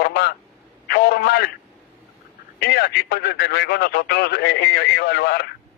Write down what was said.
Forma formal. Y así pues desde luego nosotros evaluar.